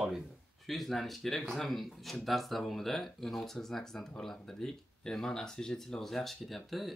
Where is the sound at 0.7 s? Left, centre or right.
Centre.